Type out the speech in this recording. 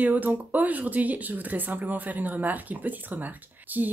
Donc aujourd'hui, je voudrais simplement faire une remarque, une petite remarque, qui